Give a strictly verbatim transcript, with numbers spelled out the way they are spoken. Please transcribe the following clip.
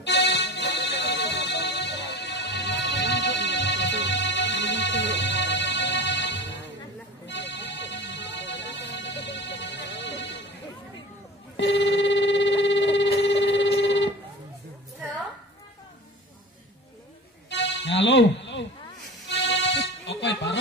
ᱦᱮᱞᱳ, ᱚᱠᱚᱭ?